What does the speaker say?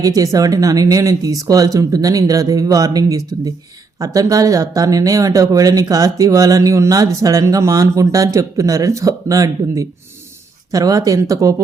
చేసావంటే నా నిర్ణయం నేను తీసుకోవాల్సి ఉంటుందని ఇందిరాదేవి వార్నింగ్ ఇస్తుంది. అర్థం కాలేదు అత్త, నిర్ణయం అంటే ఒకవేళ నీకు ఆస్తి ఇవ్వాలని ఉన్నా అది సడన్గా మానుకుంటా అని చెప్తున్నారని స్వప్న అంటుంది. తర్వాత ఎంత కోపం.